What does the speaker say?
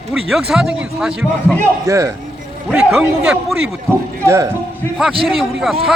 우리 역사적인 사실부터 예. 우리 건국의 뿌리부터 예. 확실히 우리가.